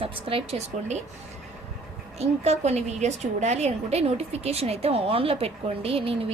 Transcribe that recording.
Subscribe చేసుకోండి. ఇంకా కొన్ని వీడియోస్ చూడాలి అనుకుంటే నోటిఫికేషన్ అయితే ఆన్లో పెట్టుకోండి. నేను.